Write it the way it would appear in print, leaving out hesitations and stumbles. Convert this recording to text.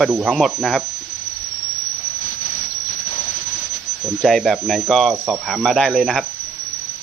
ประดู่ทั้งหมดนะครับ สนใจแบบไหนก็สอบถามมาได้เลยนะครับ